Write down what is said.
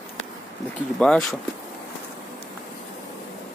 Daqui de baixo.